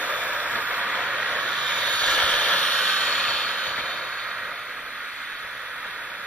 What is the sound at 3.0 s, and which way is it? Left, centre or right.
Vehicle, left.